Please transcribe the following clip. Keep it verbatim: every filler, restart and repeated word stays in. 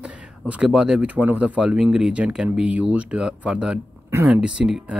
उसके बाद है which one of the following reagent can be used for the.